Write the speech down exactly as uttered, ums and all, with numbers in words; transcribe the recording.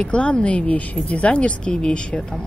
Рекламные вещи, дизайнерские вещи, там.